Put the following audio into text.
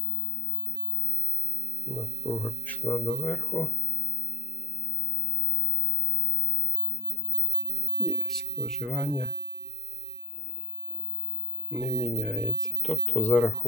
Напруга пішла доверху. І споживання не міняється. Тобто за рахунок